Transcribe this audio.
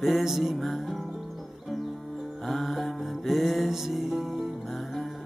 Busy man, I'm a busy man.